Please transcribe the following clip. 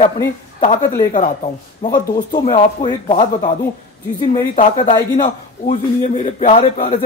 अपनी ताकत लेकर आता हूँ। मगर दोस्तों मैं आपको एक बात बता दूं, जिस दिन मेरी ताकत आएगी ना उस दिन ये मेरे प्यारे प्यारे से।